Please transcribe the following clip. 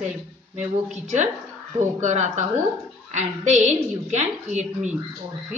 मैं वो कीचड़ धोकर आता हूँ। And then you can eat me. और फिर।